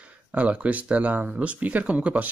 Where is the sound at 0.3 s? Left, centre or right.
Centre.